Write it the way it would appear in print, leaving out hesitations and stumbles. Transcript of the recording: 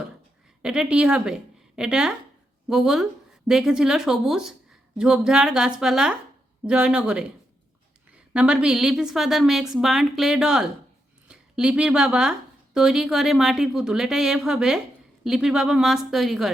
এটা টি হবে। এটা গোগল দেখেছিল সবুজ ঝোপঝাড় গাছপালা জয়নগরে। Number B, Lipi's father makes burnt clay doll. লিপির বাবা তৈরি করে মাটির পুতুল। এটা এফ হবে। লিপির বাবা মাস্ক তৈরি করে।